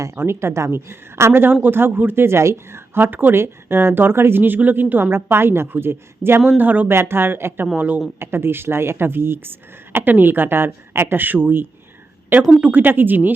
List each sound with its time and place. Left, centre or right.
0.2 s a woman's voice: right